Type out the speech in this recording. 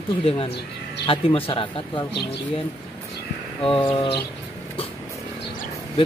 Dengan hati masyarakat, lalu kemudian.